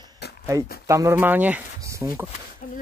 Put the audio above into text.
Hej, tam normálně slunko.